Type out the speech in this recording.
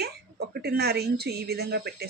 1.5 inch ఈ విధంగా పెట్టేసి.